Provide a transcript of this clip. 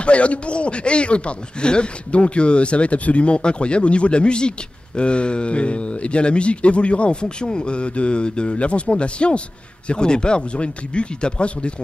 Il y a du bourron. Et oh, pardon, excusez-moi. Donc ça va être absolument incroyable. Au niveau de la musique, eh bien la musique évoluera en fonction de l'avancement de la science. C'est-à-dire qu'au départ, vous aurez une tribu qui tapera sur des